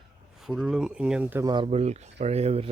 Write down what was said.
ഫുള്ളും ഇങ്ങനത്തെ മാർബിൾ പഴയ.